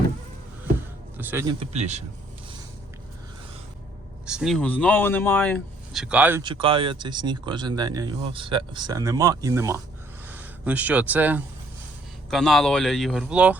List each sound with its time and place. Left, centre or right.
1.2 s speech: centre; by 2.0 s right
4.3 s speech: centre
6.4 s speech: centre